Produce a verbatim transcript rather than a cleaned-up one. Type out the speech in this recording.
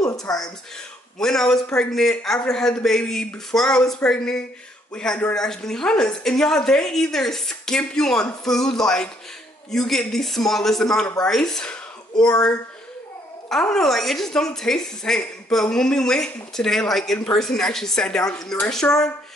Of times. When I was pregnant, after I had the baby, before I was pregnant, we had DoorDash Benihanas. And y'all, they either skimp you on food, like you get the smallest amount of rice, or I don't know, like it just don't taste the same. But when we went today, like in person, actually sat down in the restaurant,